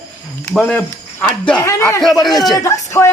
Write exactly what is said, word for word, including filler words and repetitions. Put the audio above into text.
মানে আড্ডা আখড়া বানিয়েছে। ড্রাগস খাওয়ায়।